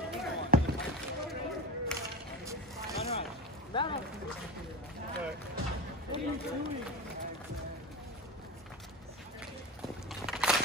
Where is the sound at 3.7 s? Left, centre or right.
Centre.